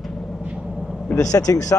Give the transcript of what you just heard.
With the setting sun.